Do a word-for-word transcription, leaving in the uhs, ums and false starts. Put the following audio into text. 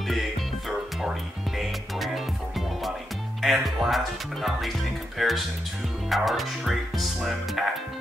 Big third-party name brand for more money. And last but not least, in comparison to our Straight Slim at